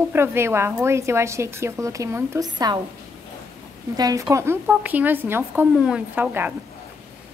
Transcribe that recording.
Eu provei o arroz e eu achei que eu coloquei muito sal. Então ele ficou um pouquinho assim, não ficou muito salgado.